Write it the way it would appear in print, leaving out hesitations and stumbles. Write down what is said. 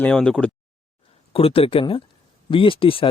வந்து கொடுத்துருக்கேங்க. விஎஸ்டி.